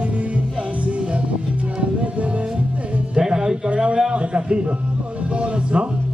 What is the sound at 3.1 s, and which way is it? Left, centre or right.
Music, right.